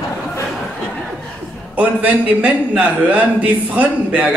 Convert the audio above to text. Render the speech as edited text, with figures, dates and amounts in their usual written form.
Und wenn die Mendener hören, die Fröndenberger.